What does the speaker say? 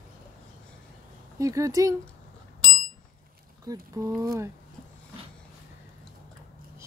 You go ding. Good boy.